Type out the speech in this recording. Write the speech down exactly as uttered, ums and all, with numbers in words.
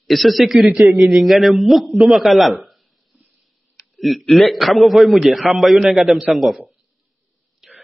Sa sécurité ngi nii, nga ne mukk duma ko laal. Lé xam nga fooy mujjee? Xamba yu ne nga dem sangoo fa.